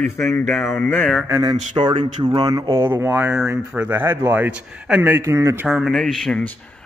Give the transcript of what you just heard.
Everything down there, and then starting to run all the wiring for the headlights and making the terminations.